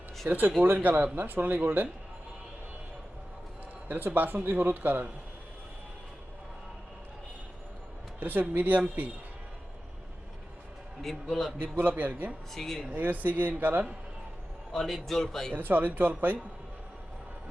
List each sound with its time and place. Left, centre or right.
0.3 s speech: right
3.8 s speech: right
8.2 s speech: right
11.0 s a man's voice: centre
11.6 s speech: right
12.5 s speech: centre
12.9 s speech: right
14.7 s a man's voice: centre
15.5 s speech: right